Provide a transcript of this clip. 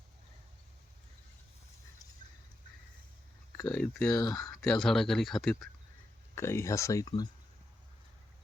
काही त्या त्या झाडाखाली खातेत, काही ह्या साईडनं.